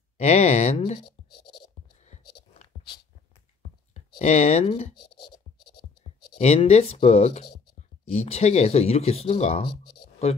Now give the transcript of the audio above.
And in this book, 이 책에서 이렇게 쓰든가.